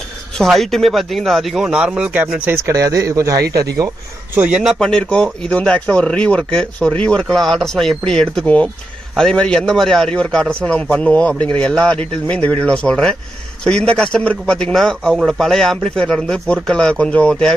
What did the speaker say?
So ஹைட்டுமே பார்த்தீங்கன்னா அதிகம், normal cabinet size கிடையாது, இது கொஞ்சம் ஹைட் அதிகம். ஸோ என்ன பண்ணியிருக்கோம், இது வந்து ஆக்சுவலாக ஒரு ரீஒர்க்கு. ஸோ ரீஒர்க்கெல்லாம் ஆர்டர்ஸ்லாம் எப்படி எடுத்துக்குவோம், அதே மாதிரி எந்த மாதிரி ரீஒர்க் ஆர்டர்ஸ்லாம் நம்ம பண்ணுவோம் அப்படிங்கிற எல்லா டீட்டெயிலுமே இந்த வீடியோவில் நான் சொல்கிறேன். ஸோ இந்த கஸ்டமருக்கு பார்த்தீங்கன்னா அவங்களோட பழைய ஆம்பிளிஃபையர்லேருந்து பொருட்களை கொஞ்சம் தேவை.